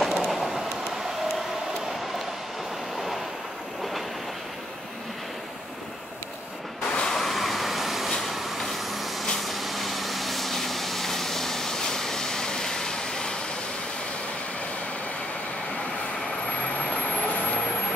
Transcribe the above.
(no speech)